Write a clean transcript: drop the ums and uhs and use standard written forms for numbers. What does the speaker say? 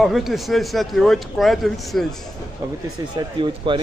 96 78 40 26. 96 78 40.